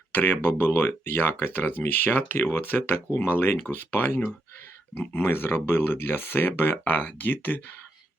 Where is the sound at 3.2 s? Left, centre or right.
Left.